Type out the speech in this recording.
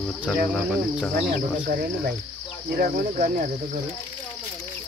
चल्ला पनि चढाउनु पर्छ। गर्नेहरूले त गरे नि भाइ, इराको पनि गर्नेहरूले त गरे।